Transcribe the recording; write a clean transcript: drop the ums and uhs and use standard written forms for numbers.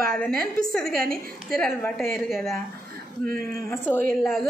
బాధనే అనిపిస్తుంది కానీ జర అలవాటు అయ్యారు కదా. సో ఎలాగో.